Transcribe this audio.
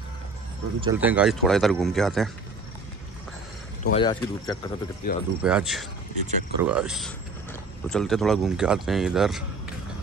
तो अभी चलते हैं गाइस, थोड़ा इधर घूम के आते हैं। तो गाइस आज की धूप चेक करते तो कितनी ज़्यादा धूप है आज, ये चेक करो गाइस। तो चलते थोड़ा घूम के आते हैं इधर।